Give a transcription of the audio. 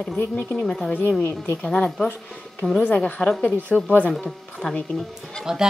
دیگ می‌کنی، متوجه دیگ کردنت باش که امروز اگه خراب کردی، صبح بازم پخته می‌کنی.